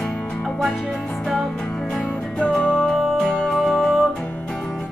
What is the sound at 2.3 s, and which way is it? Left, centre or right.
Music, centre.